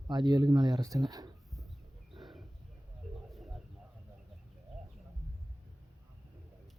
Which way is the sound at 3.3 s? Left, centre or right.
Centre.